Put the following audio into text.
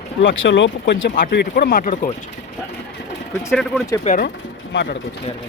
లక్ష లోపు కొంచెం అటు ఇటు కూడా మాట్లాడుకోవచ్చు. ఫిక్స్ రేట్ కూడా చెప్పారు, మాట్లాడుకోవచ్చు నేరుగా.